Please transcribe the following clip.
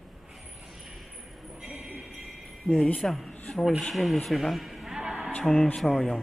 네, 이상 서울시립미술관 정서영.